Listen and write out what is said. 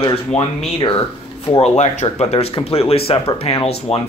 There's one meter for electric, but there's completely separate panels, one